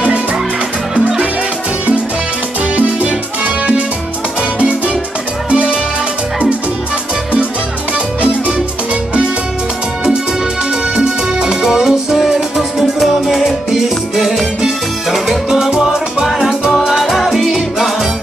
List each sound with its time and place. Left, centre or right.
0.0 s music: right
2.7 s music: right
11.0 s music: centre
16.9 s music: centre